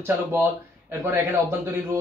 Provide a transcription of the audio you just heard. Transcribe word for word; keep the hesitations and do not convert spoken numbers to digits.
চালক বল, এরপরে এখানে অভ্যন্তরীণ রোধ।